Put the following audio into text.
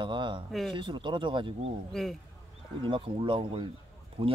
예. 실수로 떨어져가지고 예. 꽃 이만큼 올라온 걸 본의.